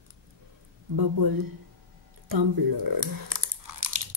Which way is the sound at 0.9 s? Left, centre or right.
Right.